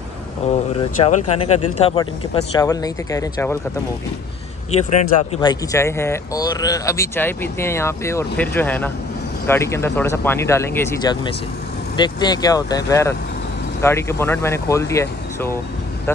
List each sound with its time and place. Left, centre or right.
0.4 s speech: centre
4.6 s speech: centre